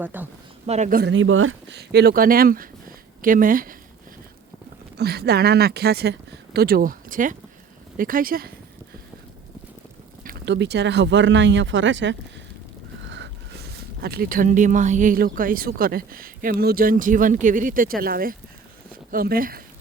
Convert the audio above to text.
બતાવું મારા ઘરની બહાર. એ લોકોને એમ કે મેં દાણા નાખ્યા છે, તો જુઓ, છે, દેખાય છે? તો બિચારા હવારના અહીંયા ફરે છે આટલી ઠંડીમાં. એ લોકો એ શું કરે? એમનું જનજીવન કેવી રીતે ચલાવે? અમે.